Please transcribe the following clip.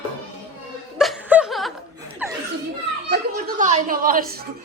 Bakın burada da ayna var.